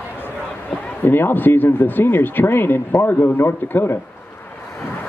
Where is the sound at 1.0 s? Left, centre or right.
Left.